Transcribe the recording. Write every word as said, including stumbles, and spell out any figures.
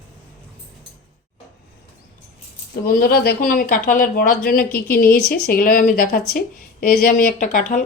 তো বন্ধুরা দেখুন, আমি কাঁঠালের বড়ার জন্য কি কি নিয়েছি সেগুলো আমি দেখাচ্ছি। এই যে আমি একটা কাঁঠাল।